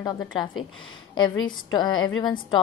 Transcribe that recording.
Of the traffic. Everyone stopped.